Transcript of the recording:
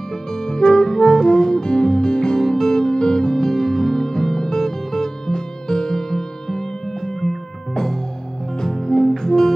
(no speech)